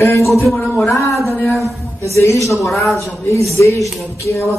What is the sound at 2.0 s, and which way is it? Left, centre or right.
Speech, left.